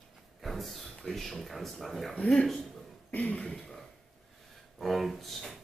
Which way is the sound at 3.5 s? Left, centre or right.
Centre.